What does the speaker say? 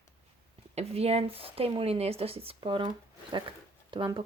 Więc tej muliny jest dosyć sporo. Tak, to Wam pokażę.